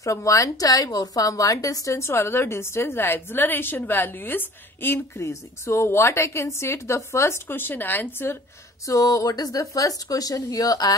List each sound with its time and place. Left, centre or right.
0.0 s a woman's voice: left
5.2 s a woman's voice: left
7.4 s speech: left
8.8 s speech: left